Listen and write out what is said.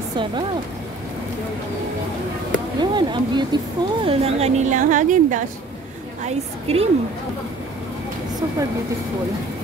Sarap. Yan, ang beautiful ng kanilang Häagen-Dazs ice cream. Super beautiful.